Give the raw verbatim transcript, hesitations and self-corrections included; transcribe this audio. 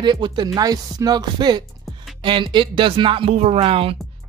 It with the nice snug fit, and it does not move around.